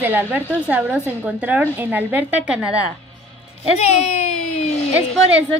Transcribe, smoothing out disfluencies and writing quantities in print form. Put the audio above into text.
Del Albertosaurus se encontraron en Alberta, Canadá. Es por eso